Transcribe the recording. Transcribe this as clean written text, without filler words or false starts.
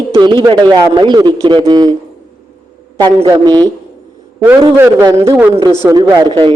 தெளிவடையாமல் இருக்கிறது. தங்கமே, ஒருவர் வந்து ஒன்று சொல்வார்கள்.